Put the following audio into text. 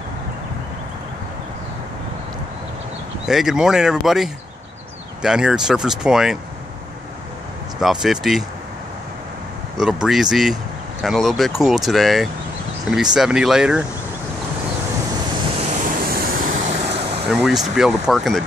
Hey, good morning, everybody. Down here at Surfers Point. It's about 50. A little breezy, kind of a little bit cool today. It's gonna be 70 later. And we used to be able to park in the